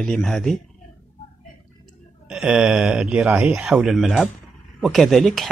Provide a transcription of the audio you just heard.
هذه اللي راهي حول الملعب، وكذلك.